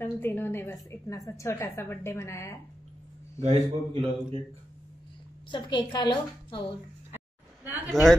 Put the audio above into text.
हम तीनों ने बस इतना सा छोटा सा बर्थडे मनाया है। गाइस को भी खिला दो केक। सब केक खा लो। और गाइस।